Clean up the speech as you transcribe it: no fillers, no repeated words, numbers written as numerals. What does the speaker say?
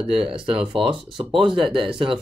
The external force. Suppose that the external